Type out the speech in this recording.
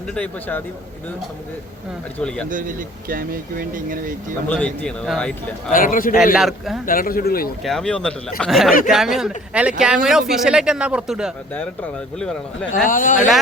രണ്ട് ടൈപ്പ്, പക്ഷെ ആദ്യം ഇത് നമുക്ക് അടിച്ചു പൊളിക്കാം. എന്തൊരു വലിയ ക്യാമിയോയ്ക്ക് വേണ്ടി ഇങ്ങനെ വെയിറ്റ് ചെയ്യും. നമ്മൾ വെയിറ്റ് ചെയ്യണം, അത് ആയിട്ടില്ല. എല്ലാവർക്കും. ഡയറക്ടർ ഷെഡ്യൂൾ കഴിഞ്ഞു. ക്യാമിയോ വന്നിട്ടില്ല. ക്യാമിയോ അല്ല, ക്യാമിയോ ഒഫീഷ്യലായിട്ട് എന്നാ പുറത്തുവിടുക? ഡയറക്ടറാണ്, പുള്ളി പറയണം അല്ലേ?